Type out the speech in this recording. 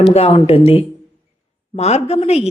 ఉంటుంది. మార్గమున.